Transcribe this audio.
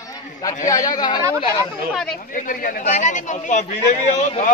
چاچی آ جا گاہاں نوں، لے۔ ایہہ کری جاندے۔ بھابی دے وی آ اوہ۔